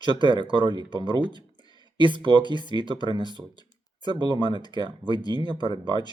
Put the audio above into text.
Чотири королі помруть і спокій світу принесуть. Це було в мене таке видіння, передбачення.